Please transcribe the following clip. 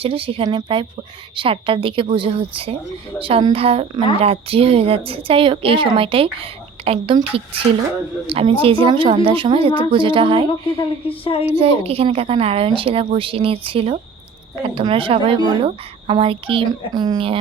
সেখানে প্রায় 7টার দিকে পুজো হচ্ছে, সন্ধ্যা মানে রাত্রি হয়ে যাচ্ছে। যাই হোক, এই সময়টাই একদম ঠিক ছিল। আমি চেয়েছিলাম সন্ধ্যার সময় যাতে পুজোটা হয়। যাই হোক, এখানে কাকা নারায়ণ শিলা বসিয়ে নিচ্ছিল। আর তোমরা সবাই বলো আমার কি।